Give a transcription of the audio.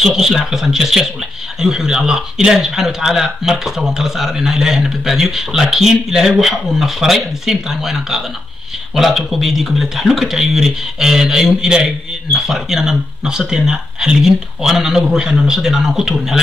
Soo qoslaha qalasan, jees jees u leh ayuu wuxuu yidhi Allah, Ilaahay subxaana watacaala mar kasta waan tala saaranayna, Ilaahay hana badbaadiyo, laakiin Ilaahay waxa uu na faray at the same time waa inaan qaadanaa. Walaa tulquu biydiikum ila tahlukati ayuu yidhi, ayuu Ilaahay na faray inaanan nafsadeena haligin oo aanan anagu ruuxeena nafsadeena aanan ku tuurin.